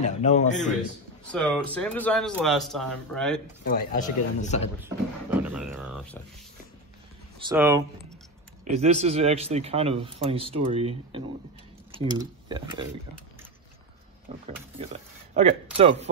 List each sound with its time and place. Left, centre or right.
0.0 s speech: centre
1.3 s a man's voice: centre
3.6 s speech: left
4.8 s a man's voice: centre
7.4 s a man's voice: centre
8.6 s a man's voice: centre
14.3 s a man's voice: centre